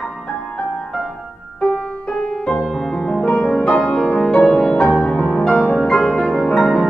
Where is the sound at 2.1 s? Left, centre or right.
Centre.